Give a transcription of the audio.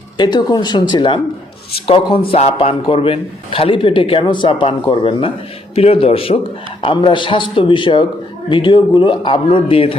এতক্ষণ শুনছিলাম কখন চা পান করবেন, খালি পেটে কেন চা পান করবেন না। প্রিয় দর্শক, আমরা স্বাস্থ্য বিষয়ক ভিডিওগুলো আপলোড দিয়ে।